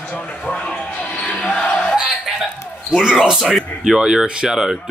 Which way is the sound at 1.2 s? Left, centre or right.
Left.